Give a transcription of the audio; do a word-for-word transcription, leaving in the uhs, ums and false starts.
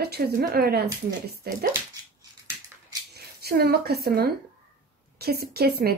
Çözümü öğrensinler istedim. Şimdi makasımın kesip kesmediğini